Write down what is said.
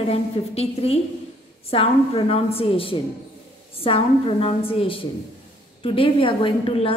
153 Sound pronunciation. Sound pronunciation. Today we are going to learn.